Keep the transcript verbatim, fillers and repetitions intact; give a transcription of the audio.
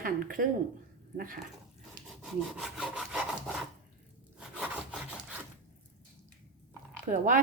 หั่นครึ่งนะคะ นี่ เผื่อว่า